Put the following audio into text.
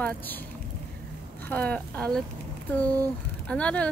Watch her a little another.